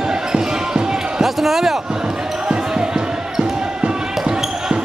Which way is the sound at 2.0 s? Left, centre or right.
Right.